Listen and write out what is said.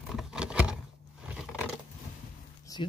See